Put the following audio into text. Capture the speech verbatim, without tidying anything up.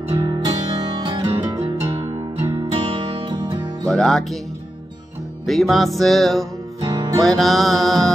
But I can't be myself when I.